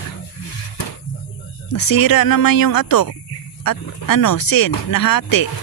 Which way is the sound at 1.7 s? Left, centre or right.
Left.